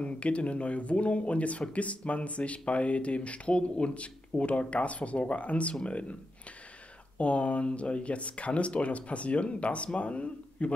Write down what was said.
Geht in eine neue Wohnung und jetzt vergisst man sich bei dem Strom- und oder Gasversorger anzumelden. Und jetzt kann es durchaus passieren, dass man über